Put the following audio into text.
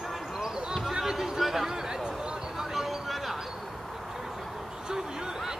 Everything's over your head, so you know what I mean? It's over your head.